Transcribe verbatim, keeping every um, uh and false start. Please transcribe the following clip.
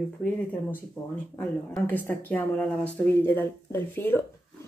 Pulire i termosifoni. Allora, anche stacchiamo la lavastoviglie dal, dal filo.